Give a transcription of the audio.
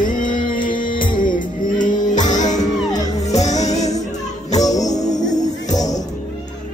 Find no fault.